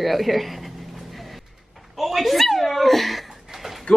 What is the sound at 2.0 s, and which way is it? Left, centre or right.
Dog, centre.